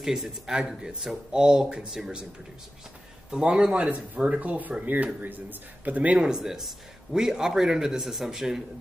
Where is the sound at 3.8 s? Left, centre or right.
Right.